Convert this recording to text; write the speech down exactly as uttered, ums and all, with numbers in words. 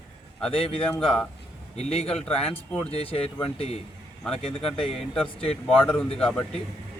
అదేవిధంగా illegal transport చేసేటువంటి మనకి, ఎందుకంటే inter state border ఉంది కాబట్టి.